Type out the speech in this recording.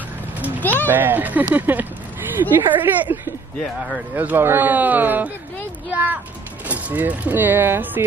Bad. You heard it? Yeah, I heard it. It was while we were getting food. The big drop. You see it? Yeah, I see.